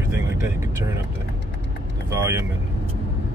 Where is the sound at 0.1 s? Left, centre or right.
Centre.